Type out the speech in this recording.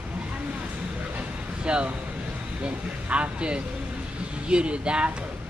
So then after you do that,